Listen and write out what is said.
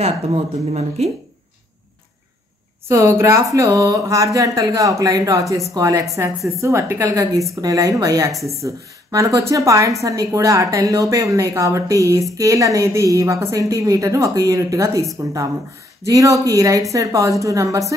అర్థమవుతుంది మనకి. సో గ్రాఫ్లో హారిజాంటల్గా ఒక లైన్ డ్రా చేసుకోవాలి X axis, వర్టికల్గా గీసుకునే line why axis. మనకు వచ్చిన పాయింట్స్ అన్నీ కూడా 10 లోపే ఉన్నాయి కాబట్టి స్కేల్ అనేది 1 సెంటీమీటర్ను 1 యూనిట్గా తీసుకుంటాము. 0కి right side positive numbers,